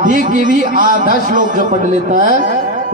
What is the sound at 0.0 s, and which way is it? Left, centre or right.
A man's voice, right.